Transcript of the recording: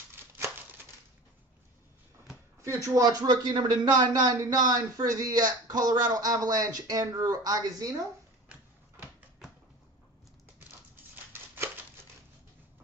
Future Watch rookie number to 999 for the Colorado Avalanche, Andrew Agozzino.